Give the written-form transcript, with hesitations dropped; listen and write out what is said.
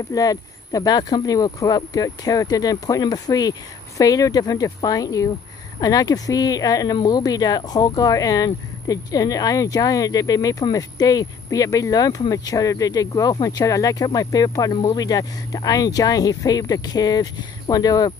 Led. The bad company will corrupt good character. Then point number 3, failure doesn't define you. And I can see in the movie that Holgar and the Iron Giant, they made from mistake, but yet they learn from each other, they grow from each other. I like my favorite part of the movie that the Iron Giant, he saved the kids when they were